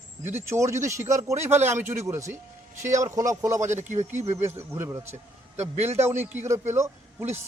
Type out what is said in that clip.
যদি চোর যদি স্বীকার করেই ফেলে আমি চুরি করেছি, সে আবার খোলা খোলা বাজারে কী ভেবে ঘুরে বেড়াচ্ছে? তো বেলটা উনি কী করে পেলো? পুলিশ।